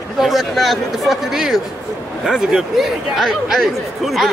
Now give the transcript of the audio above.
You gonna recognize what the fuck it is. That's a good. Hey.